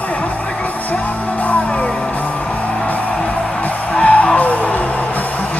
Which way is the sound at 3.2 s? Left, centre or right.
Left.